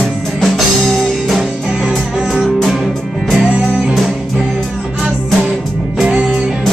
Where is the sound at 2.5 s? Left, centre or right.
Centre.